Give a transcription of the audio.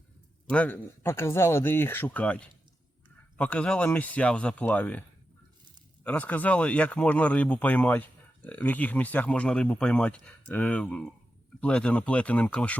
Показала, де їх шукати. Показала місця в заплаві. Розказала, як можна рибу поймати, в яких місцях можна рибу поймати плетеним ковшом.